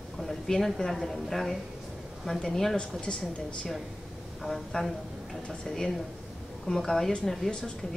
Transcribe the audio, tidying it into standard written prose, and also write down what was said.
con el pie en el pedal del embrague, mantenía los coches en tensión, avanzando, retrocediendo, como caballos nerviosos que